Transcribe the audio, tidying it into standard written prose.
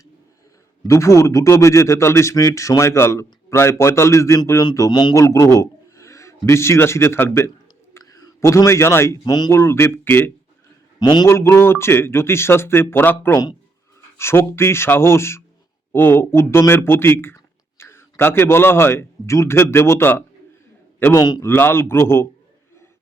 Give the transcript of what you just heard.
দুপুর 2টো বেজে 43 মিনিট সময়কাল প্রায় 45 দিন পর্যন্ত মঙ্গল গ্রহ বৃশ্চিক রাশিতে থাকবে। প্রথমেই জানাই মঙ্গলদেবকে। মঙ্গল গ্রহ হচ্ছে জ্যোতিষশাস্ত্রে পরাক্রম, শক্তি, সাহস ও উদ্যমের প্রতীক। তাকে বলা হয় যুদ্ধের দেবতা এবং লাল গ্রহ।